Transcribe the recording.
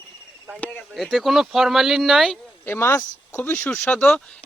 এতে কোনো ফরমালিন নাই, এ মাছ খুবই সুস্বাদু।